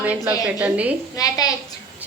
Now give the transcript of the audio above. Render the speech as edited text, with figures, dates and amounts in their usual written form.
కామెంట్లో పెట్టండి. మేత.